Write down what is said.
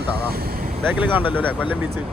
ബാക്കിൽ കണ്ടല്ലോ അല്ലേ കൊല്ലം ബീച്ച്.